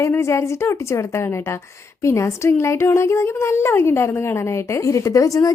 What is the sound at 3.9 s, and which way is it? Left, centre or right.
Speech, left.